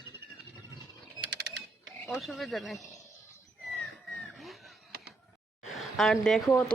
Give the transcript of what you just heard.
অসুবিধা নেই। আর দেখো।